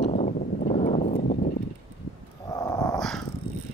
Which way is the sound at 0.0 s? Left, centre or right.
Left.